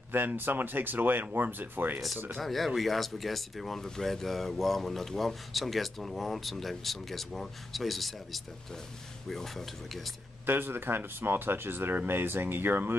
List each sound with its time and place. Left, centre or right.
0.1 s speech: right
2.3 s speech: centre
10.4 s speech: right